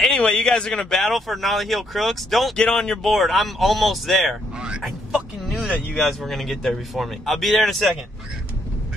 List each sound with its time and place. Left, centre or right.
0.0 s speech: centre
2.5 s speech: centre
4.6 s speech: centre
5.5 s speech: centre